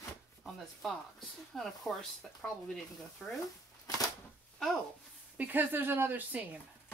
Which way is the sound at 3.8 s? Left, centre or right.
Left.